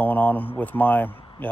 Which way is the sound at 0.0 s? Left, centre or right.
Left.